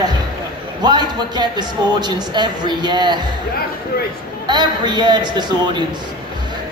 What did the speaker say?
Why do I get this audience every year? Every year it's this audience.